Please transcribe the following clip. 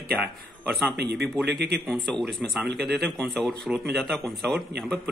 क्या है, और साथ में ये भी बोलेंगे कि कौन सा ओर इसमें शामिल कर देते हैं, कौन सा ओर स्रोत में जाता है, कौन सा ओर यहाँ पर।